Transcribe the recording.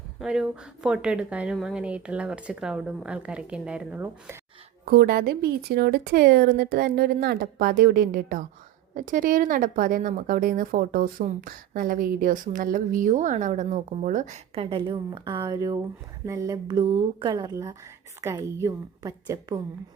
ഒരു ഫോട്ടോ എടുക്കാനും അങ്ങനെയായിട്ടുള്ള കുറച്ച് ക്രൗഡും ആൾക്കാരൊക്കെ ഉണ്ടായിരുന്നുള്ളൂ. കൂടാതെ ബീച്ചിനോട് ചേർന്നിട്ട് തന്നെ ഒരു നടപ്പാത ഇവിടെ ഉണ്ട് കേട്ടോ. ചെറിയൊരു നടപ്പാത. നമുക്കവിടെ നിന്ന് ഫോട്ടോസും നല്ല വീഡിയോസും നല്ല വ്യൂ ആണ് അവിടെ നോക്കുമ്പോൾ. കടലും ആ ഒരു നല്ല ബ്ലൂ കളറുള്ള സ്കൈയും പച്ചപ്പും.